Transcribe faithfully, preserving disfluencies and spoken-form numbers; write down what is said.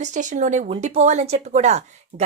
స్టేషన్లోనే ఉండిపోవాలని చెప్పి కూడా.